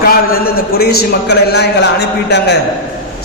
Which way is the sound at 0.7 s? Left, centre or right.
Left.